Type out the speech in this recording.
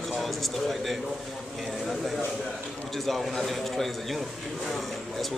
Calls and stuff like that. And I think we just all went out there and played as a unit. And that's what.